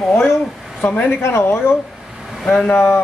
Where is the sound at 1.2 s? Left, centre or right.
Left.